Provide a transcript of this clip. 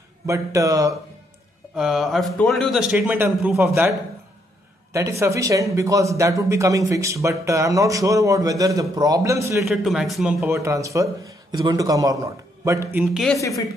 But I've told you the statement and proof of that. That is sufficient because that would be coming fixed, but I'm not sure about whether the problems related to maximum power transfer is going to come or not. But in case if it